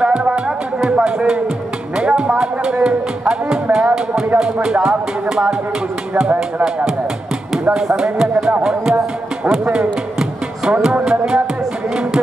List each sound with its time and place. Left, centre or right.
0.0 s music: centre
4.4 s speech: centre
7.7 s speech: centre